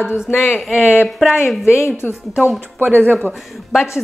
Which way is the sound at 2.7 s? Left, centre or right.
Right.